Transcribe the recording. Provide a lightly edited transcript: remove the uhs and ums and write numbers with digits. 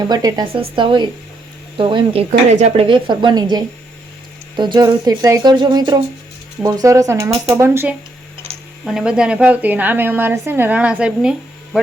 બટેટા સસ્તા હોય તો એમ કે ઘરે જ આપણે વેફર બની જાય. તો જરૂરથી ટ્રાય કરજો મિત્રો, બહુ સરસ અને મસ્ત બનશે અને બધાને ભાવતી. અને આમે અમારે છે ને રાણા સાહેબને.